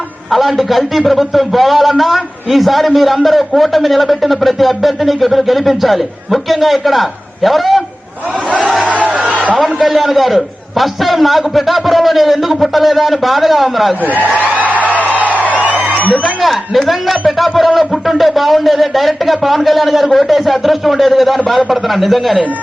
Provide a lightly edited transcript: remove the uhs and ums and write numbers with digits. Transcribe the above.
అలాంటి కల్తీ ప్రభుత్వం పోవాలన్నా ఈసారి మీరందరూ కూటమి నిలబెట్టిన ప్రతి అభ్యర్థిని గెలిపించాలి. ముఖ్యంగా ఇక్కడ ఎవరు? పవన్ కళ్యాణ్ గారు. ఫస్ట్ టైం నాకు పిఠాపురంలో నేను ఎందుకు పుట్టలేదా అని బాధగా ఉంది నాకు. నిజంగా నిజంగా పిఠాపురంలో పుట్టుంటే బాగుండేది, డైరెక్ట్ గా పవన్ కళ్యాణ్ గారికి ఓటేసి అదృష్టం ఉండేది కదా అని బాధపడుతున్నాను నిజంగా నేను.